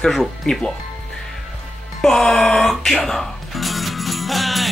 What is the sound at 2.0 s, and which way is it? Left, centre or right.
Speech, centre.